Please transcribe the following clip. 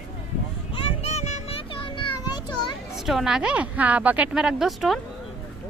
Stone आ गए? हाँ, bucket में रख दो स्टोन।